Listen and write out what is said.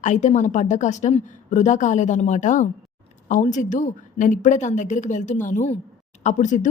అయితే మన పడ్డ కష్టం వృధా కాలేదన్నమాట. అవును సిద్ధు, నేను ఇప్పుడే తన దగ్గరికి వెళ్తున్నాను. అప్పుడు సిద్ధు.